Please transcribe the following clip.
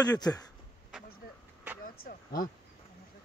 Dođite. Možda, Joco? A?